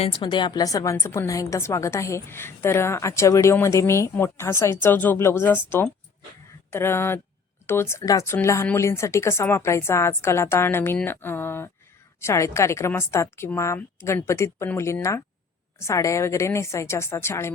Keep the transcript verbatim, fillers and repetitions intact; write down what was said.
मध्ये आपल्या सर्वांचं पुन्हा एकदा स्वागत आहे. तर आजच्या व्हिडिओमध्ये मी मोठा साईजचा जो ब्लाऊज असतो तर तोच डाचून लहान मुलींसाठी कसा वापरायचा. आजकाल आता नवीन शाळेत कार्यक्रम असतात किंवा गणपतीत पण मुलींना साड्या वगैरे नेसायच्या असतात शाळेमध्ये.